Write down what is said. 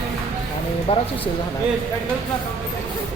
आणि बराच उशीर झाला.